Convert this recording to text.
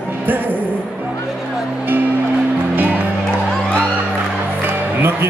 Te. Non.